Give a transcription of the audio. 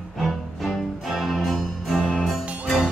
(no speech)